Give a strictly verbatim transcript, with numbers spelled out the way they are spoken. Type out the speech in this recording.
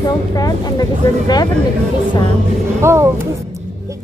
Gulpen en dat is een vijver met vissen. Oh, vis.